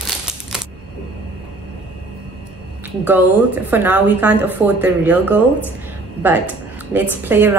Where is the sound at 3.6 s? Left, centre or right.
Centre.